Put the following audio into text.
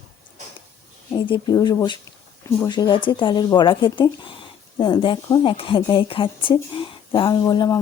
এই যে পিয়ুষ বসে বসে গেছে তালের বড়া খেতে। তো দেখো একা একাই খাচ্ছে। তো আমি বললাম।